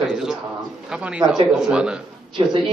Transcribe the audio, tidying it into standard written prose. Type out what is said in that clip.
这个是长，他帮你那这个是就是一。